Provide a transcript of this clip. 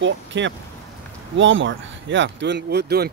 Camp Walmart. Yeah, doing.